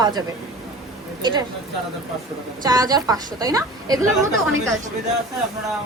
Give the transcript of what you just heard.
পাওয়া যাবে। এটা 4500 টাকা। 4500, তাই না? এগুলোর মধ্যে অনেক আছে। সুবিধা আছে, আপনারা।